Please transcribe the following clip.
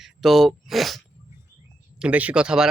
তো বেশি কথা।